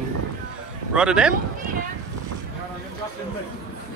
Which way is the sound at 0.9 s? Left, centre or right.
Centre.